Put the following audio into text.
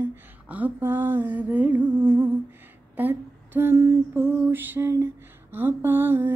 अपावणो तत्त्वं पूषण।